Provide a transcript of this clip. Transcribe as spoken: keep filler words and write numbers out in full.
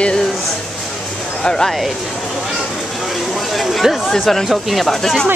Is all right. This is what I'm talking about. This is my